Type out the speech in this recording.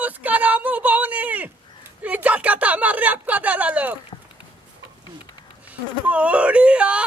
उसका नाम बौनी इज्जत का तो हमार रैप का देला लोग। बुढ़िया।